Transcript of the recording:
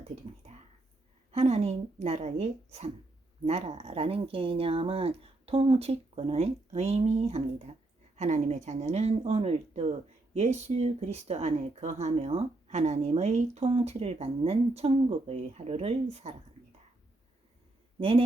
드립니다. 하나님 나라의 삶. 나라라는 개념은 통치권을 의미합니다. 하나님의 자녀는 오늘도 예수 그리스도 안에 거하며 하나님의 통치를 받는 천국의 하루를 살아갑니다. 내내.